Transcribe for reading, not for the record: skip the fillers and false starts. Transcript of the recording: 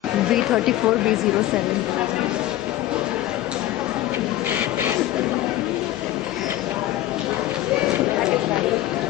B34 B07.